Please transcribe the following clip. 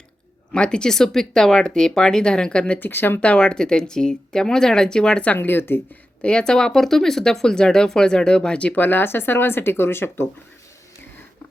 मातीची सुपीकता वाढते, पाणी धारण करण्याची क्षमता वाढते त्यांची, त्यामुळे झाडांची वाढ चांगली होते. तर याचा वापर तुम्हीसुद्धा फुलझाडं, फळझाडं, भाजीपाला अशा सर्वांसाठी करू शकतो.